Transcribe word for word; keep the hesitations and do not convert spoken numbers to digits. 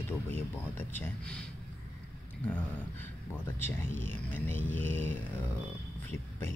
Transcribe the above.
तो ये बहुत अच्छा है, बहुत अच्छा है ये। मैंने ये फ्लिप पहले।